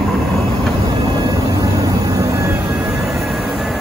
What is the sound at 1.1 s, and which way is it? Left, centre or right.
Vehicle, right.